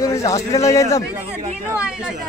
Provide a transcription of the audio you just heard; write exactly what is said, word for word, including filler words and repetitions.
Hospital लैजान्छौँ।